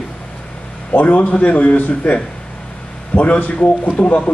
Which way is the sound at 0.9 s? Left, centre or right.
Left.